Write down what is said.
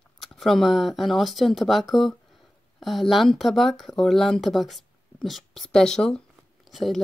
From an Austrian tobacco, Landtabak or Landtabak Special, say it